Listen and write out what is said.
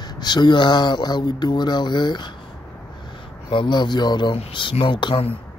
Show you how we do it out here. I love y'all though. Snow coming.